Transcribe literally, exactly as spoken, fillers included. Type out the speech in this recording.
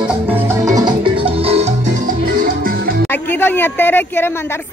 Aquí doña Tere quiere mandar.